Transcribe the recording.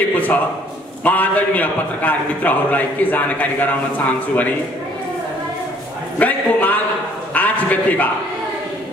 छ। म आदरणीय पत्रकार मित्रहरूलाई के जानकारी गराउन चाहन्छु भने गएको माघ 8 गतेमा।